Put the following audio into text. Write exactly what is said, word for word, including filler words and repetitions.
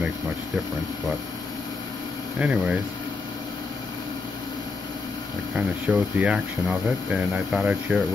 Makes much difference, but anyways, that kind of shows the action of it, and I thought I'd share it.